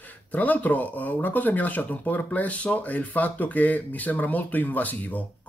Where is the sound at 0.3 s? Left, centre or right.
Left.